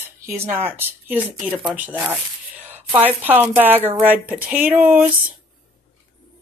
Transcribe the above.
He doesn't eat a bunch of that. 5-pound bag of red potatoes.